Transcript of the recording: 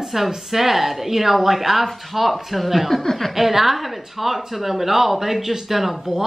So said, you know, like I've talked to them and I haven't talked to them at all. They've just done a vlog.